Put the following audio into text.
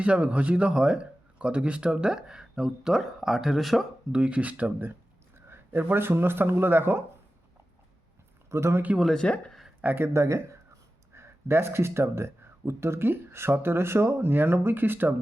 হিসাবে ঘোষিত হয় কত খ্রিস্টাব্দে? না উত্তর 1802 খ্রিস্টাব্দে। এরপরে শূন্যস্থানগুলো দেখো। প্রথমে কি বলেছে একের দাগে ড্যাশ খ্রিস্টাব্দে, উত্তর কি 1799 খ্রিস্টাব্দে।